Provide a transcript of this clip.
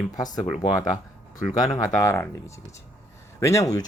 Impossible 뭐하다? 불가능하다라는 얘기지, 그지? 왜냐면.